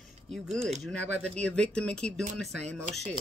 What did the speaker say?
You good. You're not about to be a victim and keep doing the same old shit.